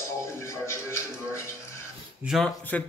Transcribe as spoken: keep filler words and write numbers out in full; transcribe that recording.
Auch in die falsche Richtung läuft. Jean, cette